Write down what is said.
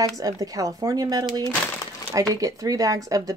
Bags of the California Mettowee. I did get 3 bags of the